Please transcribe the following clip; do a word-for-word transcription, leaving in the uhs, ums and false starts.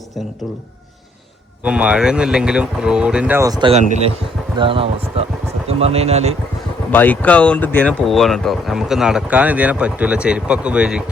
അവസ്ഥ. അപ്പൊ മഴയൊന്നുമില്ലെങ്കിലും റോഡിന്റെ അവസ്ഥ കണ്ടില്ലേ? ഇതാണ് അവസ്ഥ. സത്യം പറഞ്ഞു കഴിഞ്ഞാല് ബൈക്ക് ആവുകൊണ്ട് ഇതിനെ പോവാണ് കേട്ടോ. നമുക്ക് നടക്കാൻ ഇതിനെ പറ്റൂല, ചെരുപ്പൊക്കെ ഉപയോഗിച്ച്.